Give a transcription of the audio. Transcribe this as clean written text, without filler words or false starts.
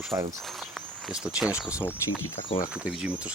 Ruszając. Jest to ciężko, są odcinki taką jak tutaj widzimy.